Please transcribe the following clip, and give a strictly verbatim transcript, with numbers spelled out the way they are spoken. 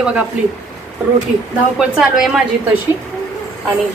बघा आपली रोटी. धावपळ चालू आहे माझी तशी आणि.